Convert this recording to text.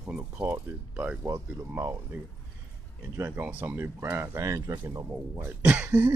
From the park this bike, walk through the mall, nigga, and drink on some of these browns. I ain't drinking no more white.